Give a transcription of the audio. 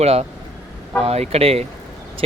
కూడా ఇక్కడే.